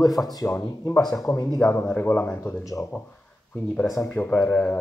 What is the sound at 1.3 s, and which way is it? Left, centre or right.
Speech, left.